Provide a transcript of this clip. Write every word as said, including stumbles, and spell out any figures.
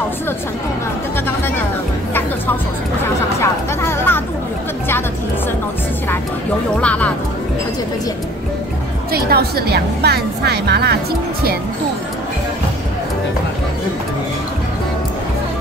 好吃的程度呢，跟刚刚那个干的抄手是不相上下的，但它的辣度呢有更加的提升哦，吃起来油油辣辣的，推荐推荐。这一道是凉拌菜麻辣金钱肚。